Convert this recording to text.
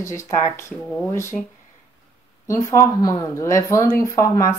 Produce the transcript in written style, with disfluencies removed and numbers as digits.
De estar aqui hoje, informando, levando informação.